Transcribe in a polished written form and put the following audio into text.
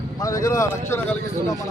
మన దగ్గర రక్షణ కలిగిస్తున్న మన.